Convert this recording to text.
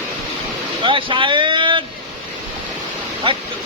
Shahin.